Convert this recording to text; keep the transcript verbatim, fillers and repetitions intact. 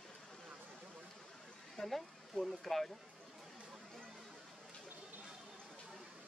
អាហ្នឹងពួននៅក្រោយនោះ។